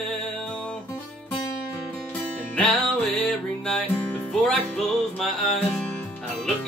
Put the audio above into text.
And now every night before I close my eyes, I look